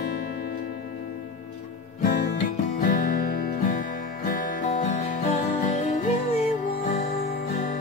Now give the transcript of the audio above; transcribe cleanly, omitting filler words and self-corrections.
I really want.